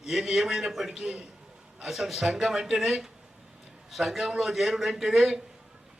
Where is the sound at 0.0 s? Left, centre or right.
Centre.